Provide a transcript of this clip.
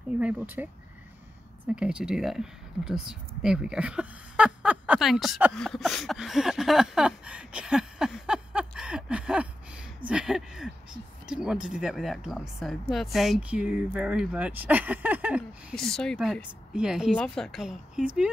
Are you able to? It's okay to do that. I'll just, there we go. Thanks. So, didn't want to do that without gloves, so thank you very much. He's so beautiful. Yeah, I love that colour. He's beautiful.